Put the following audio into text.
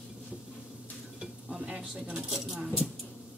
I'm actually going to put my